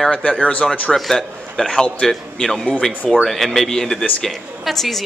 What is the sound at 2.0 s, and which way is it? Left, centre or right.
A woman's voice, centre.